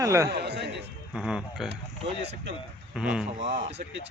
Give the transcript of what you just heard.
Okay. రోజు ఇసుక.